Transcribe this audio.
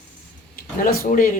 நல்லா சூடேறி.